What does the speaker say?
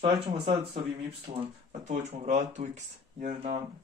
Šta ćemo sad s ovim y? Pa to ćemo vratiti u x, jer nam